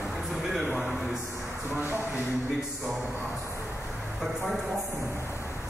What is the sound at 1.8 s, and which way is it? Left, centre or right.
Speech, right.